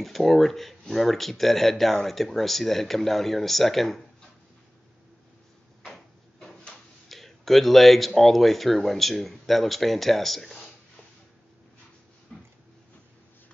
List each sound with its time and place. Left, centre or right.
0.0 s speech: centre
7.1 s speech: centre